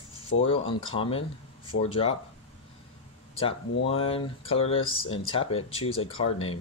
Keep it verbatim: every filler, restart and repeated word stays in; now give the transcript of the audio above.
Foil uncommon, four drop. Tap one colorless and tap it. Choose a card name.